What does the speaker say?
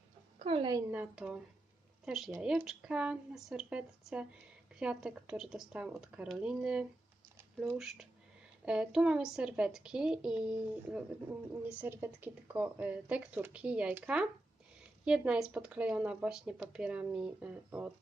Kolejna to też jajeczka na serwetce, kwiatek, który dostałam od Karoliny, bluszcz. Tu mamy serwetki i nie serwetki, tylko tekturki, jajka. Jedna jest podklejona właśnie papierami od